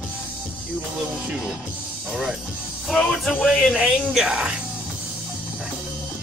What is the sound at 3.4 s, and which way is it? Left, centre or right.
Speech, centre.